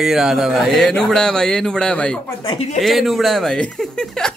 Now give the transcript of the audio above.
ही रहा था भाई, ये नुबड़ा है भाई, ये नुबड़ा है भाई, ये नुबड़ा है भाई।